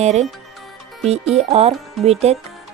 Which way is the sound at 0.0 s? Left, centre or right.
Centre.